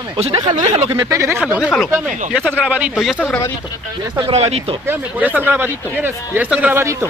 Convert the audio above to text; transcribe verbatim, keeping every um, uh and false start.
O sea, déjalo, déjalo que me pegue, déjalo, déjalo. Ya estás grabadito, ya estás grabadito, ya estás grabadito, ya estás grabadito, ya estás grabadito.